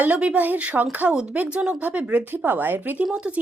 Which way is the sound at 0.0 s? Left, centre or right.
Right.